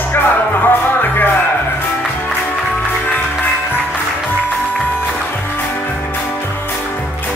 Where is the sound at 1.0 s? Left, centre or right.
Left.